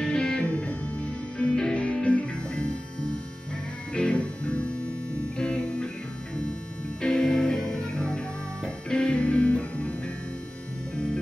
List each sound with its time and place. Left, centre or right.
0.0 s music: centre
0.5 s music: left
3.9 s music: left
7.0 s music: centre